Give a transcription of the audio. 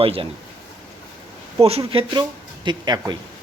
জানি। পশুর ক্ষেত্রেও ঠিক একই।